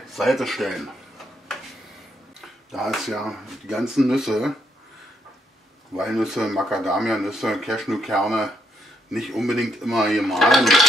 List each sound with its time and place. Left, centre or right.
0.1 s a sound: centre
2.4 s speech: centre
5.9 s speech: centre